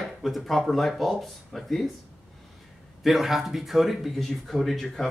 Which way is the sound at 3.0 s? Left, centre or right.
Centre.